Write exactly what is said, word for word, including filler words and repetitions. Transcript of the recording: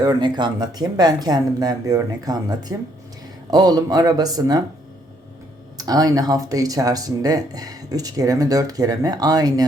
Örnek anlatayım. Ben kendimden bir örnek anlatayım. Oğlum arabasını aynı hafta içerisinde üç kere mi dört kere mi aynı.